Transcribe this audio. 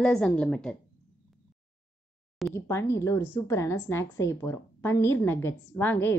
Colours unlimited. இன்றைக்கி பன்னீரில் ஒரு சூப்பரான ஸ்நாக்ஸ் செய்ய போகிறோம், பன்னீர் நக்கட்ஸ். வாங்க.